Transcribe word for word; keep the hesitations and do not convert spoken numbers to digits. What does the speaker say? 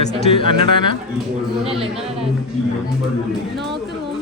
Next അന്നടാന. നോക്ക്, room.